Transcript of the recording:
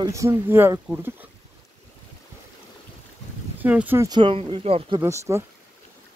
İçin yer kurduk. Şimdi su içelim arkadaşlar.